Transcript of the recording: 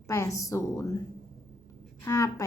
80 58